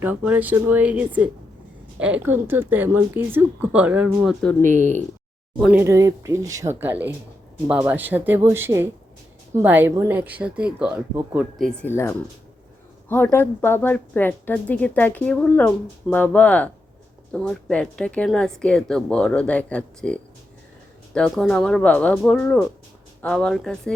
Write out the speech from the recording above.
Operation হয়ে গেছে, এখন তো তেমন কিছু করার মতো নেই। 15 এপ্রিল সকালে বাবার সাথে বসে ভাই বোন একসাথে গল্প করতেছিলাম। হঠাৎ বাবার পেটটার দিকে তাকিয়ে বললাম, বাবা তোমার পেটটা কেন আজকে এত বড় দেখাচ্ছে? তখন আমার বাবা বলল, আমার কাছে।